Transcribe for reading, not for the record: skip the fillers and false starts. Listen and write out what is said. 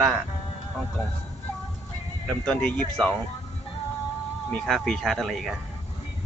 ลาร์ฮ่องกง เริ่มต้นที่22มีค่า free charge อะไรอีกอะ